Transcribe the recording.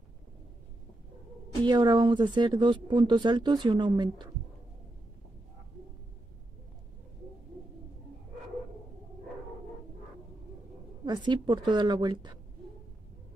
Y ahora vamos a hacer 2 puntos altos y un aumento. Así por toda la vuelta.